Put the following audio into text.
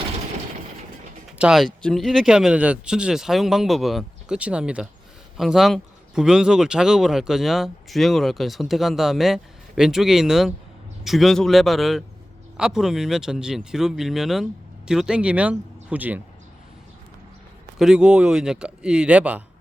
자, 지금 이렇게 하면 이제 전체적인 사용 방법은 끝이 납니다. 항상 부변속을 작업을 할 거냐 주행을 할 거냐 선택한 다음에 왼쪽에 있는 주변속 레바를 앞으로 밀면 전진, 뒤로 밀면은 뒤로 당기면 후진. 그리고 요 이제 이 레바.